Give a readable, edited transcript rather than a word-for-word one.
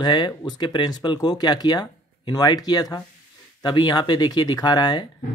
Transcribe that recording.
है उसके प्रिंसिपल को क्या किया, इनवाइट किया था। तभी यहाँ पे देखिए दिखा रहा है।